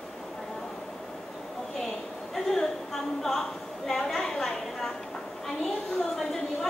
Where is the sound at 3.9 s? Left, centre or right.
Centre.